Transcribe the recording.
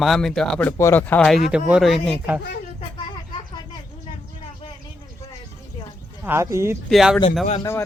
મામી તો આપણે પોરો ખાવા આવી તો પોરો નહીં ખા. હા, તો ઈ જ તે આપણે નવા નવા.